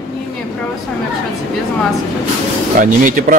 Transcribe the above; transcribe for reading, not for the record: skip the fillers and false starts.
Не имею права с вами общаться без маски. А, не имеете права?